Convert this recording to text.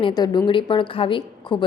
તો ડુંગળી પણ ખાવી ખૂબ.